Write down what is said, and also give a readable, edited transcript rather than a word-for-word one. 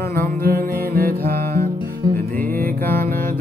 Handen in het haar ben ik aan het.